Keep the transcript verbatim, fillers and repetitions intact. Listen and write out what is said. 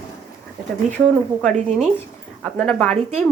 এটা ভীষণ উপকারী জিনিস, আপনারা বাড়িতেই।